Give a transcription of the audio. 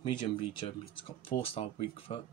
Medium, medium. He's got 4-star weak foot.